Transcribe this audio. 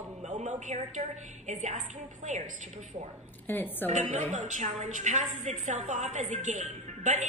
Momo character is asking players to perform. And it's so ugly. The Momo Challenge passes itself off as a game, but